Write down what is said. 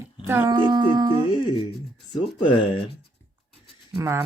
To. Ty, ty, ty. Super. Mam.